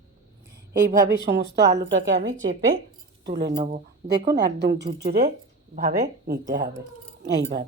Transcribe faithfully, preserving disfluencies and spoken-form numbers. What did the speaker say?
এইভাবে সমস্ত আলুটাকে আমি চেপে তুলে নেব। দেখুন, একদম ঝুরঝুরেভাবে নিতে হবে এইভাবে।